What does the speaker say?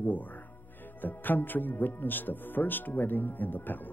War, the country witnessed the first wedding in the palace.